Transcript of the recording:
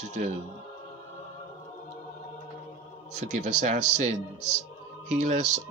to do. Forgive us our sins, heal us